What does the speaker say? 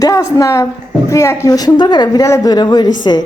দেখ না প্রিয়া কি সুন্দর করে বিড়ালে ধরে বই রইছে।